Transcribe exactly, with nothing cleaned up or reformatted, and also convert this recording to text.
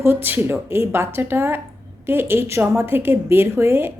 হচ্ছিল এই বাচ্চাটাকে এই ট্রমা থেকে বের হয়ে।